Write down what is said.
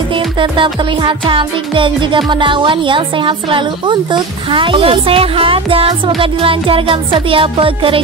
Tin tetap terlihat cantik dan juga menawan ya, sehat selalu untuk Hayu, sehat dan semoga dilancarkan setiap pekerjaan.